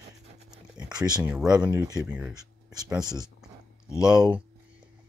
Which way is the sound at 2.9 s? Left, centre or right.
Centre.